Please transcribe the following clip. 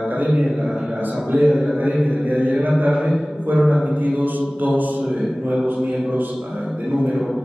Academia, en la Asamblea de la Academia del día de ayer en la tarde, fueron admitidos dos nuevos miembros de número.